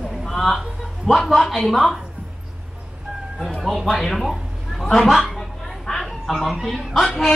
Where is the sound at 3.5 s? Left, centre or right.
Centre.